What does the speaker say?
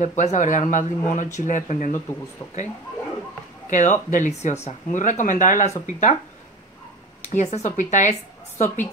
Le puedes agregar más limón o chile dependiendo tu gusto, ¿ok? Quedó deliciosa. Muy recomendable la sopita. Y esta sopita es sopita.